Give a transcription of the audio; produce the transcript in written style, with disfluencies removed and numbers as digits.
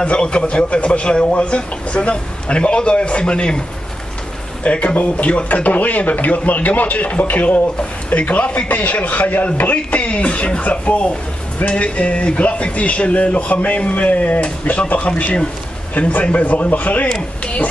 זה עוד כמה טביעות אצבע של האירוע הזה, בסדר? אני מאוד אוהב סימנים כמו פגיעות כדורים ופגיעות מרגמות שיש פה בקירות, גרפיטי של חייל בריטי שנמצא פה וגרפיטי של לוחמים משנות ה-50 שנמצאים באזורים אחרים.